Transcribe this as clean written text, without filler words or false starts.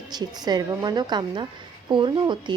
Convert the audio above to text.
इच्छित सर्व मनोकामना पूर्ण होतील.